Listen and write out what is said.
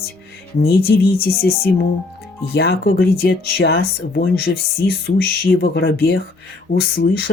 Не дивитеся сему, яко грядет час, в оньже вси сущии во гробех услышат.